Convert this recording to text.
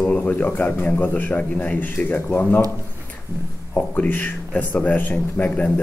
Hogy akármilyen gazdasági nehézségek vannak, akkor is ezt a versenyt megrendezzük.